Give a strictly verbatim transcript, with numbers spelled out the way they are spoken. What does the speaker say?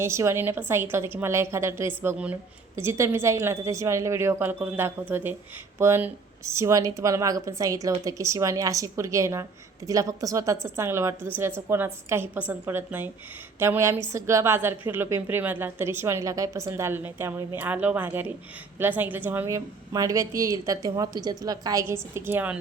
शिवानीने पण सांगितलं होतं की मला एखादा ड्रेस बघ म्हणून. तर जिथं मी जाईल ना, तर शिवानीला व्हिडिओ कॉल करून दाखवत होते. पण शिवानी, तुम्हाला मागं पण सांगितलं होतं की शिवानी अशी पोरगी आहे ना, तर तिला फक्त स्वतःचंच चांगलं वाटतं, दुसऱ्याचं कोणाचंच काही पसंत पडत नाही. त्यामुळे आम्ही सगळा बाजार फिरलो पिंपरीमधला, तरी शिवानीला काही पसंत आलं नाही. त्यामुळे मी आलो माघारी. तिला सांगितलं, जेव्हा मी मांडव्यात येईल तर तेव्हा तुझ्या तुला काय घ्यायचं ते घे ऑनलाईन.